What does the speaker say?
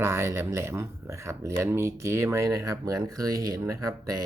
ลายแหลมๆนะครับเหรียญมีเก๊ไหมนะครับ เหมือนเคยเห็นนะครับ แต่